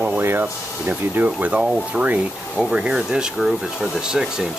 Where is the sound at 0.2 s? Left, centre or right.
Right.